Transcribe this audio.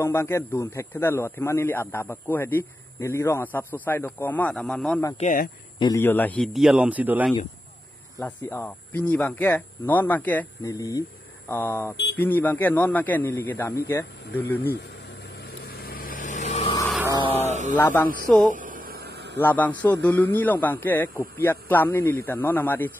Bangke dun thek theda lo thema neli adap ako hedi, neli rong asap sosai dokok amat, amat non abangke neli yo la hidi alom si dolang yo. Lasi pini abangke, non abangke neli, pini abangke, non abangke neli kedamji ke Doloni. Labangso Doloni along abangke kopi aklam ne neli ta non amat